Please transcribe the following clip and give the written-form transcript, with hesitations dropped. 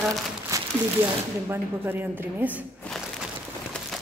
Lidia din banii pe care i-am trimis.